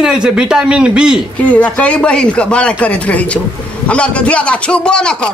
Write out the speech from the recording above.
होइ छै, vitamin B. की कई बहिन के बड़ाई करैत रहै छौ, हमरा आरके धिया पुता छुबो न कर।